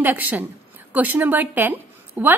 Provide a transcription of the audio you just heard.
Induction. Question number 10. One